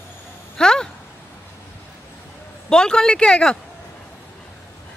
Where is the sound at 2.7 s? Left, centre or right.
Centre.